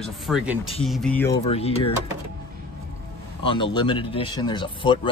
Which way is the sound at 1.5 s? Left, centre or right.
Centre.